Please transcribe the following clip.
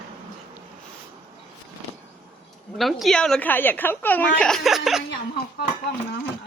น้องเกียวเหรอคะอยากเข้ากล้องไหมคะ ไม่อยากเอาเข้ากล้องนะ.